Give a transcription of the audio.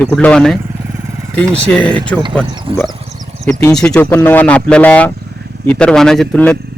हे कुठलं वाण आहे? 354. बरं, हे 354 वाण आपल्याला इतर वाणाच्या तुलनेत.